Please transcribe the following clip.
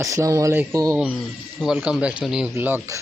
আসসালামু আলাইকুম, welcome back to new vlog.